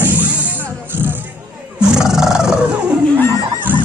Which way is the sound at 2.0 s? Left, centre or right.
Centre.